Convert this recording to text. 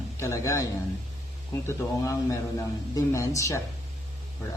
Kalagayan kung totoo ngang meron ng dementia or